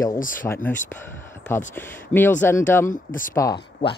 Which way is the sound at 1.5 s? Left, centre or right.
Centre.